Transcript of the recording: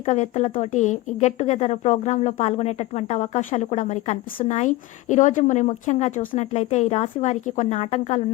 వేత్తలతోటి get together ప్రోగ్రాంలో పాల్గొనేటటువంటి అవకాశాలు కూడా మరి కనిపిస్తున్నాయి. ఈరోజు మరి ముఖ్యంగా చూసినట్లయితే ఈ రాశి వారికి కొన్ని ఆటంకాలు.